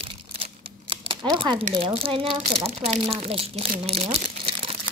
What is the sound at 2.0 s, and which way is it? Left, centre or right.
Speech, centre.